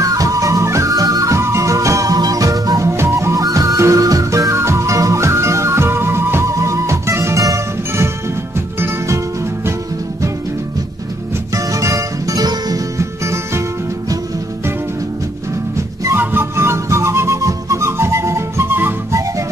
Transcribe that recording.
(no speech)